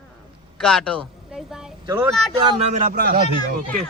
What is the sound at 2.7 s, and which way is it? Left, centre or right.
Speech, right.